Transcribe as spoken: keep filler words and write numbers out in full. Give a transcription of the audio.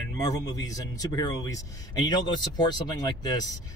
Marvel movies and superhero movies, and you don't go support something like this.